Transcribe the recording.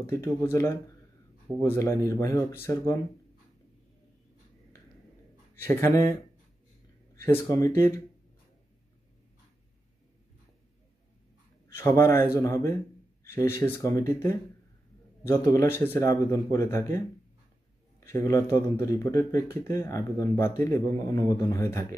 প্রতিটি উপজেলার উপজেলা নির্বাহী অফিসারগণ। সেখানে সেচ কমিটির সভার আয়োজন হবে। সেই সেচ কমিটিতে যতগুলো সেচের আবেদন পড়ে থাকে সেগুলোর তদন্ত রিপোর্টের প্রেক্ষিতে আবেদন বাতিল এবং অনুমোদন হয়ে থাকে।